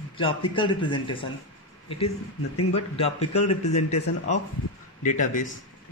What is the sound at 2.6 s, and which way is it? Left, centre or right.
Speech, left.